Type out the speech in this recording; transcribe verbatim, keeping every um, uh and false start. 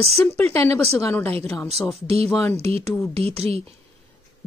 Simple ten number Sugano diagrams of D one, D two, D three.